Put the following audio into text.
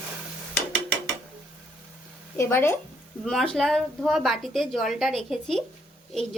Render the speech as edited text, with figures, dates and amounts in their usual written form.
এবারে মশলা ধোয়া বাটিতে জলটা রেখেছি, এই।